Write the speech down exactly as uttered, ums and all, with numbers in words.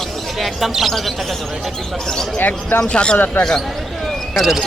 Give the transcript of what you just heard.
এটা একদম সাত হাজার টাকা জোড়া, এটা ডিম বাচ্চা করা। একদম সাত হাজার টাকা যাবে।